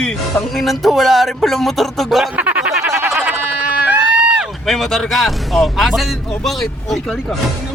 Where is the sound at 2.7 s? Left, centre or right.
Centre.